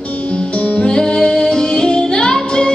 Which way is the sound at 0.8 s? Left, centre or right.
Left.